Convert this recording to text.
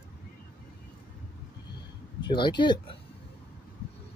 Do you like it?